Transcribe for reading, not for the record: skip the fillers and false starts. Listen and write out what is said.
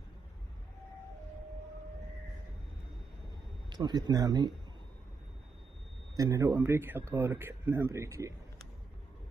فيتنامي، لأن لو أمريكي حطوا لك إنه أمريكي.